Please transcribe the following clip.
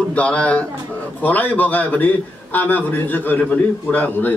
धारा खोलै बगाए पनि आमाको ऋण चाहिँ कहिले पनि पुरा हुँदैन।